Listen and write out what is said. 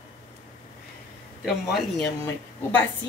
Tô molinha, mamãe. O bacinho.